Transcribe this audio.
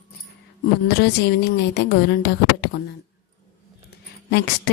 ముందు రోజు ఈవినింగ్ అయితే గోరింటాకు పెట్టుకున్నాను. నెక్స్ట్.